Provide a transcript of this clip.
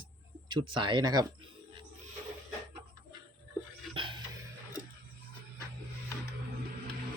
ชุดสายนะครับ